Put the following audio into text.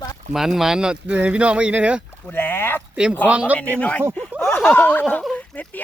หมันหมานเนาะให้พี่น้องมาอีกนะเถอะ พูดแล้ว เต็มคลองครับเต็มคลอง ไม่เตี้ย